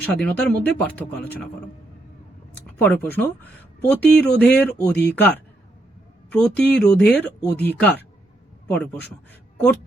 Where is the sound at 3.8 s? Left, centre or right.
Centre.